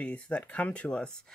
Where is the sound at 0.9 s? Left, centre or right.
Centre.